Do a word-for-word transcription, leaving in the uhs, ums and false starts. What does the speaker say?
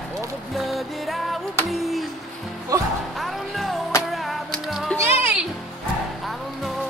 All the blood that I will bleed. I don't know where I belong. Yay! I don't know.